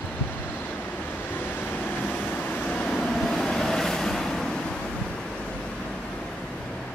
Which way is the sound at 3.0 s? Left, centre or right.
Centre.